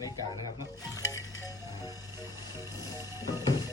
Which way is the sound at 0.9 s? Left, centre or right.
Centre.